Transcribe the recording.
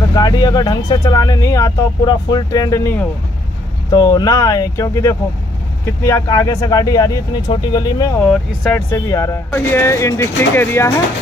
गाड़ी अगर ढंग से चलाने नहीं आता हो, पूरा फुल ट्रेंड नहीं हो तो ना आए, क्योंकि देखो कितनी आगे से गाड़ी आ रही है इतनी छोटी गली में, और इस साइड से भी आ रहा है। ये इंडस्ट्री एरिया है।